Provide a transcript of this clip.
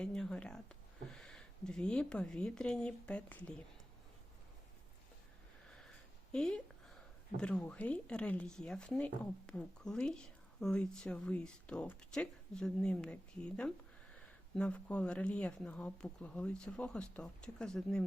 Ряду. Дві повітряні петлі. І другий рельєфний опуклий лицьовий стовпчик з одним накидом навколо рельєфного опуклого лицьового стовпчика з одним.